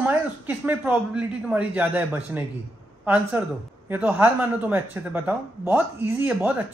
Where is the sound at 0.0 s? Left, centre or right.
Centre.